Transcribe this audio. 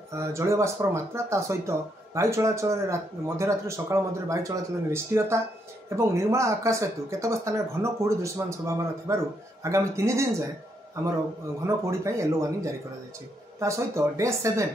ଜଳୀୟ ବାଷ୍ପର ମାତ୍ରା, ତା ସହିତ ବାୟୁ ଚଳାଚଳରେ ମଧ୍ୟରାତ୍ରି ସକାଳ ମଧ୍ୟରେ ବାୟୁ ଚଳାଚଳରେ ନିଷ୍କ୍ରିୟତା ଏବଂ ନିର୍ମଳ ଆକାଶ ହେତୁ କେତେକ ସ୍ଥାନରେ ଘନ କୁହୁଡ଼ି ଦୃଶ୍ୟମାନ ସମ୍ଭାବନା ଥିବାରୁ ଆଗାମୀ 3 ଦିନ ଯାଏଁ ଆମର ଘନ କୁହୁଡ଼ି ପାଇଁ ୟେଲୋ ୱାର୍ଣ୍ଣିଂ ଜାରି କରାଯାଇଛି। ତା ସହିତ ଡେ 7।